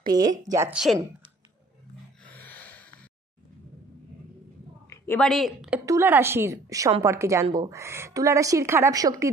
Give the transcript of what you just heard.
পেয়ে যাচ্ছেন। এবারে তুলা রাশির সম্পর্কে জানবো। তুলা রাশির খারাপ শক্তির